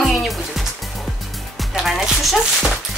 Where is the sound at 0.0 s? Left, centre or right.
Centre.